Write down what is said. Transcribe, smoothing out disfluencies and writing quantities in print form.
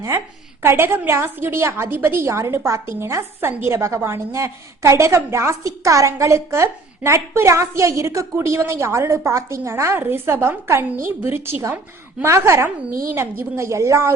கடகம் ராசியுடைய அதிபதி யாருன்னு பாத்தீங்கன்னா சந்திர பகவானுங்க. கடகம் ராசிக்காரங்களுக்கு நட்பு ராசியா இருக்கக்கூடியவங்க யாருன்னு பாத்தீங்கன்னா ரிஷபம், கன்னி, விருச்சிகம், மகரம், மீனம். இவங்க எல்லாரும்.